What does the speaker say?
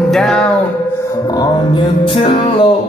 Down on your pillow.